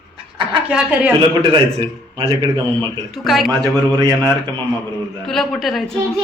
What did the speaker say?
क्या करे? तुला कुठे जायचंय, माझ्याकडे का मम्माकडे? तू काय- माझ्या बरोबर येणार का मम्मा बरोबर जाणार? तुला कुठे राहायचं?